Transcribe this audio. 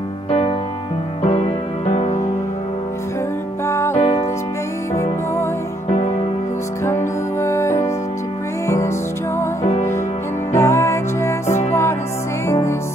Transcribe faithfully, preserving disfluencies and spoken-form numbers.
I've heard about this baby boy who's come to earth to bring us joy, and I just wanna sing this.